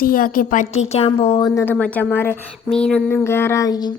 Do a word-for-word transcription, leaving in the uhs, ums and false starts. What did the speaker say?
ആക്കി പറ്റിക്കാൻ പോകുന്നത് മച്ചന്മാരെ. മീനൊന്നും കയറാതി.